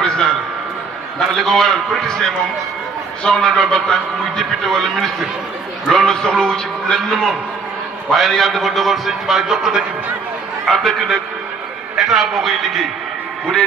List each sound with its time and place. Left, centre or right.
0.0 s a sound: centre
1.4 s a man's voice: centre
9.5 s a man's voice: centre
10.7 s a man's voice: centre